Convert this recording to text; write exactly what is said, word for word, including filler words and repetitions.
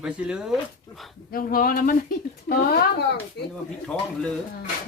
ไปสิเลย ลงท้องแล้วมันท้อง มันจะมาพลิกท้องเลย อ่า